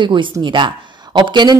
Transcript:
끌고 있습니다. 업계는